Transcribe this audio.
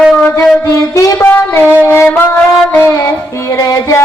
যদি জীবনে মরণে ফিরে।